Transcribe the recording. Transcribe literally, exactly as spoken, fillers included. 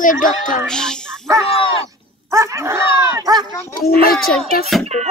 Dokáže. Oni mají kšiltovku.